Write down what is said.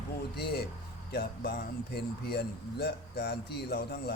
ผู้ที่จะบำเพ็ญเพียร และการที่เราทั้งหลาย